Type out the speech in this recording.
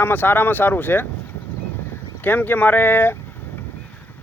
આમાં સારામાં સારું છે, કેમ કે મારે.